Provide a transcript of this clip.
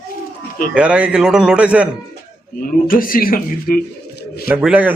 এর আগে কি লোটন লোটাইছেন? লুটেছিলাম কিন্তু। না ভুলে গেছেন?